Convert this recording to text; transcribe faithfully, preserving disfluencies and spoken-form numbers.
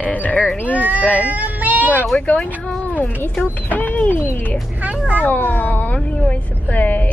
And Ernie, his friend. Well, we're going home. It's okay. Oh, he wants to play.